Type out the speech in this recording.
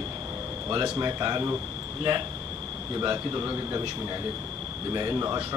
ولا سمعت عنه؟ لا. يبقى أكيد الراجل ده مش من عيلتنا، بما ان أشرف.